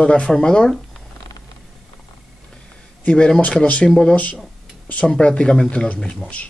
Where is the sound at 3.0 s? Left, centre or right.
Centre.